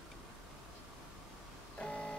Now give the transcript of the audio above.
(no speech)